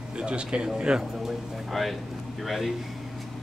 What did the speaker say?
It just can't handle it. All right, you ready?